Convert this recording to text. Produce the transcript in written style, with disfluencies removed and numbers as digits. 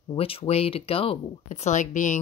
which way to go. It's like being